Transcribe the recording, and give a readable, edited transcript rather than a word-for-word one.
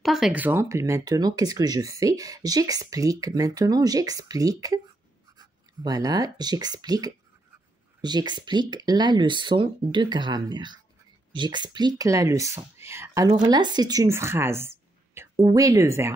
Par exemple, maintenant, qu'est-ce que je fais? J'explique. Maintenant, j'explique. Voilà, j'explique la leçon de grammaire. J'explique la leçon. Alors là, c'est une phrase. Où est le verbe?